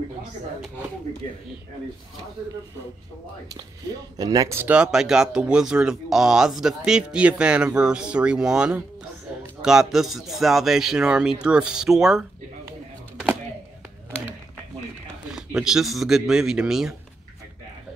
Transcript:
And next up, I got The Wizard of Oz, the 50th anniversary one. Got this at Salvation Army thrift store. Which this is a good movie to me.